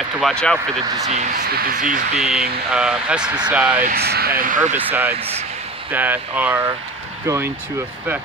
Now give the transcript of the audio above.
Have to watch out for the disease being pesticides and herbicides that are going to affect.